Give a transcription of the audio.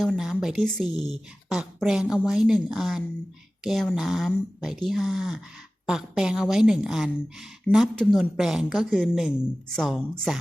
วน้ำใบที่ 4 ปักแปรงเอาไว้ 1 อัน แก้วน้ำใบที่ 5 ปักแปรงเอาไว้ 1 อัน นับจำนวนแปรงก็คือ 1 2 3